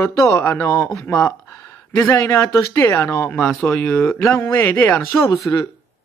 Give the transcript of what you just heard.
と、まあ、デザイナーとして、まあ、そういうランウェイで、勝負する。